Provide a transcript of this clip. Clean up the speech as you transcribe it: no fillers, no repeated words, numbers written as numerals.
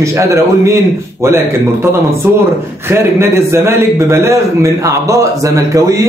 مش قادر أقول مين، ولكن مرتضى منصور خارج نادي الزمالك ببلاغ من أعضاء زملكاويين.